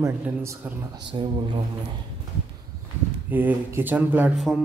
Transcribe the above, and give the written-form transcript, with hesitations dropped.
Maintenance करना, सही बोल रहा हूँ मैं। ये किचन प्लेटफॉर्म।